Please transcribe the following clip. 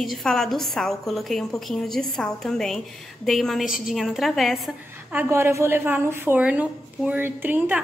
De falar do sal, coloquei um pouquinho de sal também, dei uma mexidinha na travessa. Agora eu vou levar no forno por 30